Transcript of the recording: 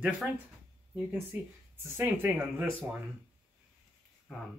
Different. You can see it's the same thing on this one.